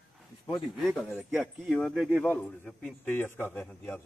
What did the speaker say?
Vocês podem ver, galera, que aqui eu agreguei valores. Eu pintei as cavernas de azul.